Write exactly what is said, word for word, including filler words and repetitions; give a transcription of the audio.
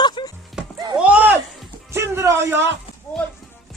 Oy! Kimdir o ya? Oy!